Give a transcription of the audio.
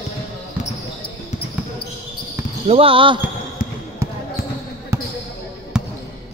Luwa ah.